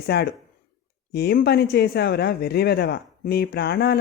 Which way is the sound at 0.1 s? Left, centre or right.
Left.